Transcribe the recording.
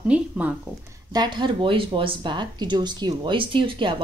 अपनी माँ को। That her voice was back, कि जो उसकी वॉइस थी, उसकी आवाज़।